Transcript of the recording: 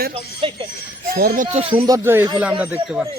সর্বোচ্চ সৌন্দর্য এই ফুলে আমরা দেখতে পাচ্ছি।